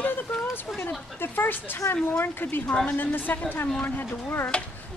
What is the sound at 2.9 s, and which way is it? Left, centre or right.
Speech, left.